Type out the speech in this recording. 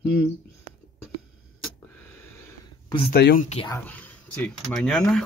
Pues está yonqueado. Sí, mañana.